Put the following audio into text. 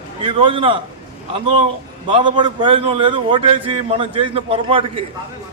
ఈ రోజున అందరం బాధపడి ప్రయోజనం లేదు. ఓటేసి మనం చేసిన పొరపాటుకి.